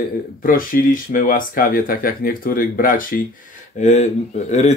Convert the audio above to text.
Prosiliśmy łaskawie, tak jak niektórych braci.